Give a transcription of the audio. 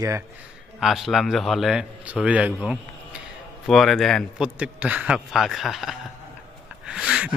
আসলাম যে হলে ছবি দেখবো, পরে দেখেন প্রত্যেকটা ফাঁকা।